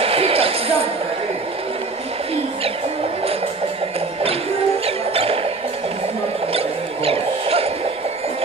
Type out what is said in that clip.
Pikachu.